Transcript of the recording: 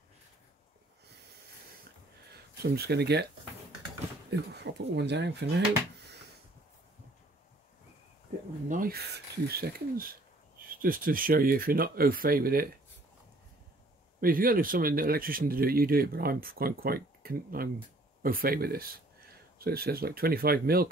So I'm just going to get, I'll put one down for now. Get my knife, 2 seconds. Just to show you if you're not au fait with it. I mean, if you got someone, an electrician to do it, you do it, but I'm au fait with this. So it says like 25 mil.